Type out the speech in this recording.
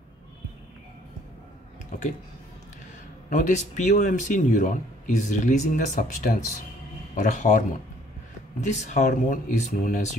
Okay. Now this POMC neuron is releasing a substance or a hormone. This hormone is known as